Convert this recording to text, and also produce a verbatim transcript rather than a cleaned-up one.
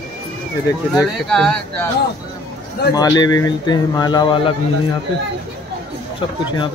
ये देखिए, देख सकते हैं माले भी मिलते हैं, माला वाला भी है यहाँ पे, सब कुछ यहाँ पे।